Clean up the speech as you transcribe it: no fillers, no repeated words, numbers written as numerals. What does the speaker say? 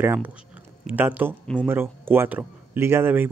Ambos. Dato número 4. Liga de Béisbol.